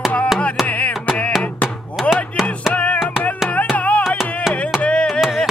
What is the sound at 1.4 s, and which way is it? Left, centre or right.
Chopping, left.